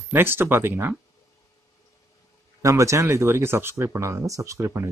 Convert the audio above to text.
Next பார்த்தீங்கன்னா நம்ம channel இது வரைக்கும் சப்ஸ்கிரைப் பண்ணாதவங்க சப்ஸ்கிரைப் பண்ணி.